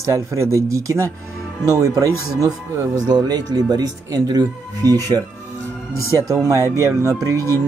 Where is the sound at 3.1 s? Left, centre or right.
Right.